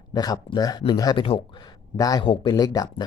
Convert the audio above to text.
นะครับนะ1 5เป็น 6 ได้ 6 เป็นเลขดับนะ